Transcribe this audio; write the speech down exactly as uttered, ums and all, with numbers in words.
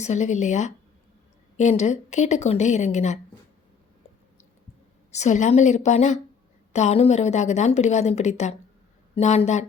சொல்லவில்லையா என்று கேட்டுக்கொண்டே இறங்கினார். சொல்லாமல் இருப்பானா? தானும் வருவதாக தான் பிடிவாதம் பிடித்தான். நான் தான்.